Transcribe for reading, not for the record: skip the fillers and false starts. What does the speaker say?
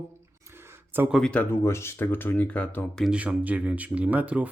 Całkowita długość tego czujnika to 59 mm.